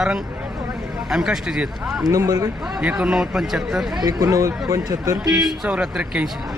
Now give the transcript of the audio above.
कारण आम्ही कष्टाचे आहेत. नंबर काय? 8975. 8975. 30 74 81.